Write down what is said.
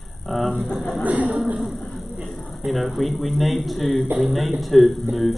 You know, we need to move.